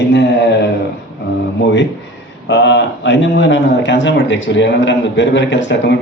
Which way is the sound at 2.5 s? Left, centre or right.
Left.